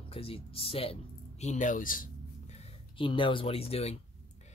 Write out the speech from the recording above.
Because he's set. He knows. He knows what he's doing.